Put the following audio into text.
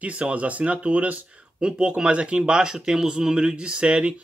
Que são as assinaturas. Um pouco mais aqui embaixo temos o número de série.